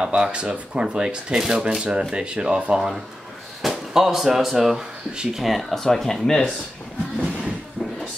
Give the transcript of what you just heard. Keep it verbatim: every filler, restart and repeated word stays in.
A box of cornflakes taped open so that they should all fall on. Also, so she can't, so I can't miss. I'm gonna